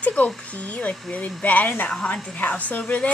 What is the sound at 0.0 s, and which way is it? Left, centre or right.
Speech, left.